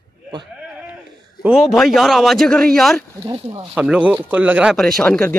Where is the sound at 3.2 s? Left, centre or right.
Right.